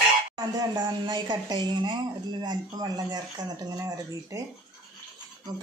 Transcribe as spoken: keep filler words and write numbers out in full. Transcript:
അത് കണ്ടോ, നന്നായി കട്ടായി. ഇങ്ങനെ ഒരു അല്പം വെള്ളം ചേർക്കുക. എന്നിട്ട് ഇങ്ങനെ ഉരതിയിട്ട്.